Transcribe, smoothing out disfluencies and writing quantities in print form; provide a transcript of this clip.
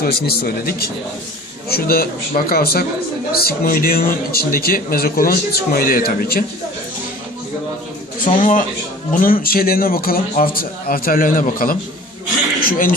Sinistra dedik. Şurada bakarsak sigmoideum'un içindeki mezokolon sigmoidea tabii ki. Sonra bunun şeylerine bakalım, arterlerine bakalım. Şu en